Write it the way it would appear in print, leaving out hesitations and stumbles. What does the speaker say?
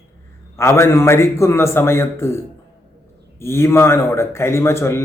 അവൻ മരിക്കുന്ന സമയത്ത് ഈമാനോടെ കലിമ.